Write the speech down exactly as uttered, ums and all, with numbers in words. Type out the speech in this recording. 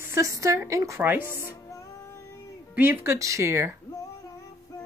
Sister in Christ, be of good cheer.